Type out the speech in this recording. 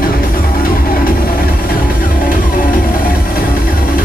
(no speech)